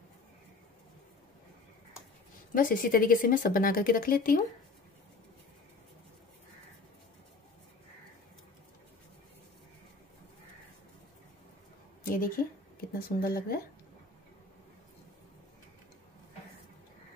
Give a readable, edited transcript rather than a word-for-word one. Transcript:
बस इसी तरीके से मैं सब बना करके रख लेती हूँ। ये देखिए कितना सुंदर लग रहा है।